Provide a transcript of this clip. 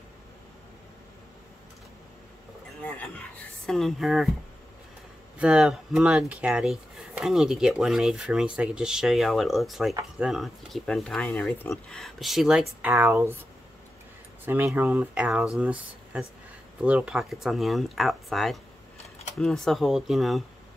And then I'm sending her the mug caddy. I need to get one made for me so I could just show y'all what it looks like. I don't have to keep untying everything. But she likes owls. So I made her one with owls, and this has the little pockets on the outside. And this will hold, you know,